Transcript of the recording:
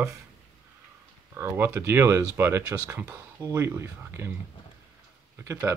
Or what the deal is, but it just completely fucking, look at that.